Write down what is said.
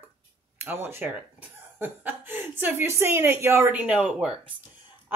I won't share it. So if you're seeing it, you already know it works.